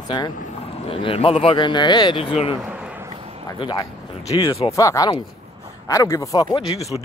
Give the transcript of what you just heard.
Saying? And the motherfucker in their head is gonna, like, Jesus, well, fuck, I don't give a fuck what Jesus would